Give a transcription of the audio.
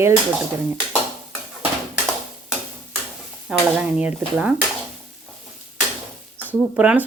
7 போட்டிருக்கிறேங்க. அவ்வளோதாங்க, நீ எடுத்துக்கலாம். சூப்பரான.